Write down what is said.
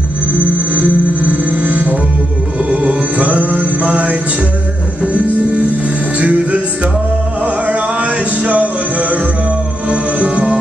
Opened my chest to the star I showed her all.